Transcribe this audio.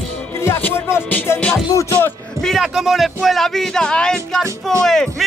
Cría cuervos y tendrás muchos. Mira cómo le fue la vida a Edgar Poe.